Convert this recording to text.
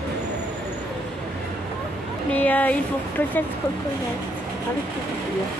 Mais ils vont peut-être reconnaître. Avec plaisir.